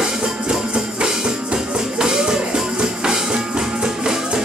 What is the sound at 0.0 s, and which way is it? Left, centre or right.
Music, centre.